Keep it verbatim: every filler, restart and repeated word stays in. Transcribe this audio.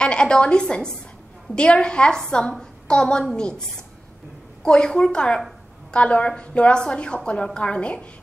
And adolescents, there have some common needs. কৈশোৰ কালৰ ল'ৰা ছোৱালীসকলৰ কাৰণে।